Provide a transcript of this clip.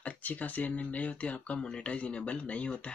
अच्छी खासी अर्निंग नहीं होती और आपका मोनेटाइज इनेबल नहीं होता है।